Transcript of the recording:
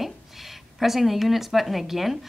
Pressing the units button again